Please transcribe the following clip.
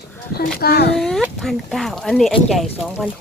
1,900 1,900อันนี้อันใหญ่2,000